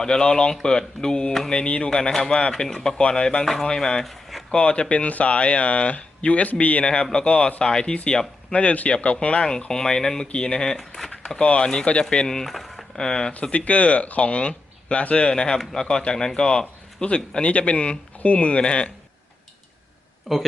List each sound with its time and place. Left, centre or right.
0.0 s speech: centre
2.6 s speech: centre
3.0 s speech: left
3.4 s speech: centre
3.7 s speech: centre
4.0 s a sound: centre
4.5 s speech: left
6.9 s speech: left
8.5 s speech: left; by 11.9 s centre
12.1 s speech: left
12.5 s speech: centre
13.0 s speech: centre
13.7 s speech: left
20.3 s speech: centre